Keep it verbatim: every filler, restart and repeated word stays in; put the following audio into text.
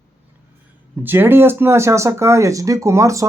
ಜೆಡಿಎಸ್ನ ಶಾಸಕ H D Kumaraswamy.